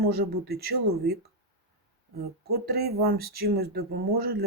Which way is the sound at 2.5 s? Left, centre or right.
Right.